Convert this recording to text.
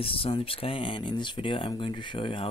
This is Sandeep Sky, and in this video I'm going to show you how